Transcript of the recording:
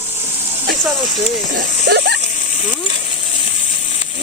কি চালছে?